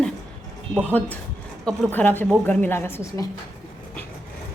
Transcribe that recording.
બહુત કપડું ખરાબ છે, બહુ ગરમી લાગે છે उसमें.